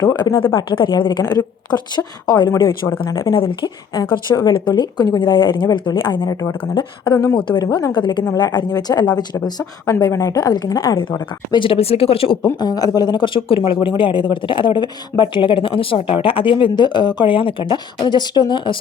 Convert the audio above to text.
പിന്നെ അത് ബട്ടർ കരിയാതിരിക്കാൻ ഒരു കുറച്ച് ഓയിലും കൂടി ഒഴിച്ച് കൊടുക്കുന്നുണ്ട്. പിന്നെ അതിലേക്ക് കുറച്ച് വെളുത്തുള്ളി, കുഞ്ഞു കുഞ്ഞതായി അരിഞ്ഞ വെളുത്തുള്ളി അതിനെ ഇട്ട് കൊടുക്കുന്നുണ്ട്. അതൊന്ന് മൂത്ത് വരുമ്പോൾ നമുക്കതിലേക്ക് നമ്മൾ അരിഞ്ഞ് വെച്ച എല്ലാ വെജിറ്റബിൾസും one by one ആയിട്ട് അതിലേക്ക് ഇങ്ങനെ ആഡ് ചെയ്ത് കൊടുക്കാം. വെജിറ്റബിൾസിലേക്ക് കുറച്ച് ഉപ്പും അതുപോലെ തന്നെ കുറച്ച് കുരുമുളക് പൊടിയും കൂടി ആഡ് ചെയ്ത് കൊടുത്തിട്ട് അതവിടെ ബട്ടറിൽ കിടന്ന് ഒന്ന് സോട്ട് ആവട്ടെ. അധികം വെന്ത് കുഴയാൻ നിൽക്കണ്ട, ഒന്ന് ജസ്റ്റ് ഒന്ന്.